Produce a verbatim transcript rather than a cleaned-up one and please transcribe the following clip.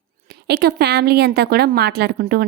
ఇక ఫ్యామిలీ అంతా కూడా మాట్లాడుకుంటూ.